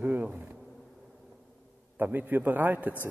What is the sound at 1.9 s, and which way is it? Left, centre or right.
Speech, right.